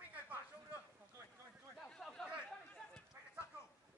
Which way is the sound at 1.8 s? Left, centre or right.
Centre.